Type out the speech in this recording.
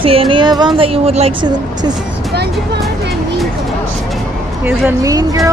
See any of them that you would like to? SpongeBob and Mean Girls. Here's a Mean Girl.